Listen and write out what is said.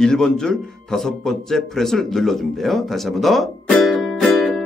1번 줄 다섯 번째 fret을 눌러주면 돼요. 다시 한번 더.